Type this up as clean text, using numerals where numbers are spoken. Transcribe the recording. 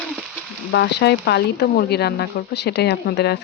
বাসায় পালিত মুরগি রান্না করব, সেটাই আপনাদের।